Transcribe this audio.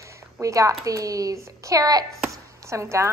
We got these carrots, some gum.